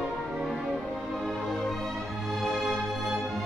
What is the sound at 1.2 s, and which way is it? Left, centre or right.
Music, centre.